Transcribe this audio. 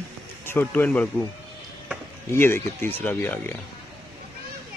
छोटू and Badku. ये देखिए तीसरा भी आ गया।